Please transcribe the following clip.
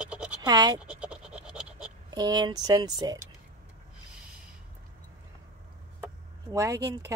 Hat, and Sunset. Wagon.